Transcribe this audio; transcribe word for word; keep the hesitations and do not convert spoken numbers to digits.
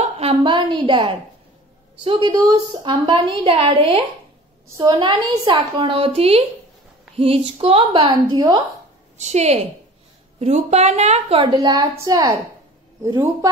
આંબાની ડાળ. શું કીધું? આંબાની ડાળે સોનાની સાંકળોથી હિંચકો બાંધ્યો છે. રૂપાના કડલા ચાર. રૂપા.